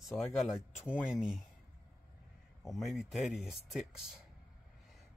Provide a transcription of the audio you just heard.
So I got like 20 or maybe 30 sticks.